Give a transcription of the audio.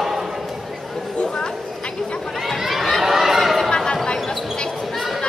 Uwe, eigentlich darf man doch beim Turnier immer dranbleiben, das sind 16 bis